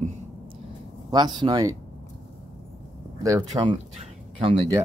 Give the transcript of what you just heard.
Last night, they were trying to come to get